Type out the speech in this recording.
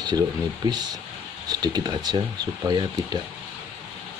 Jeruk nipis sedikit aja supaya tidak.